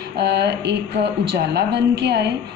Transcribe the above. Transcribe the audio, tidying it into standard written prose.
एक उजाला बन के आए।